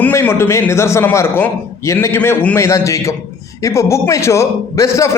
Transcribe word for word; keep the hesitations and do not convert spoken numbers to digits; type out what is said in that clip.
உண்மை மட்டுமே நிதர்சனமாக இருக்கும். என்றைக்குமே உண்மை தான் ஜெயிக்கும். இப்போ book my show best of.